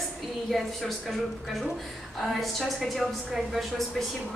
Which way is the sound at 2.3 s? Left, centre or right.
Centre.